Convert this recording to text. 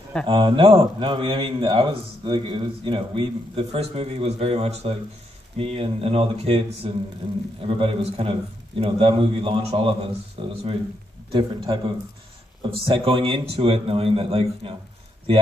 No, I mean, I was like, it was, you know, the first movie was very much like me and all the kids and everybody was kind of, you know, that movie launched all of us. So it was a very different type of set going into it, knowing that, like, you know, the